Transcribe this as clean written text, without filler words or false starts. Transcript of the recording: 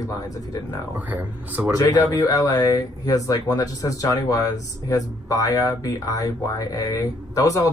Lines if you didn't know. Okay, so what do we have? JWLA, he has like one that just says Johnny Was. He has Biya, Biya. Those all